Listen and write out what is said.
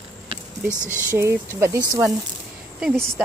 This shaped, but this one, I think this is the